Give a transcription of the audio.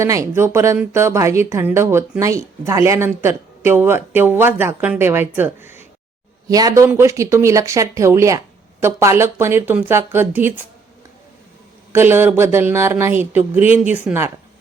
नाही. जोपर्यंत भाजी थंड होत नाही झाल्यानंतर तेव्हाच झाकण ठेवायचं. ह्या दोन गोष्टी तुम्ही लक्षात ठेवल्या तर पालक पनीर तुमचा कधीच कलर बदलणार नाही, तो ग्रीन दिसणार.